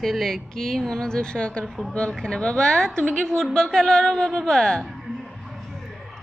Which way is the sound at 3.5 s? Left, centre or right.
Centre.